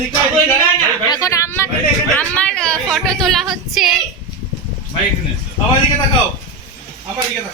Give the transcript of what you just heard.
এখন আম্মার ফটো তোলা হচ্ছে। আমার দিকে তাকাও, আমার দিকে।